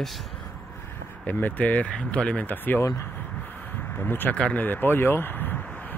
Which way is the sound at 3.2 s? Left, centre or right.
Left.